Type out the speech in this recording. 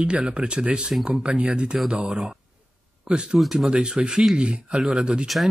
La precedesse in compagnia di Teodoro. Quest'ultimo dei suoi figli, allora dodicenne,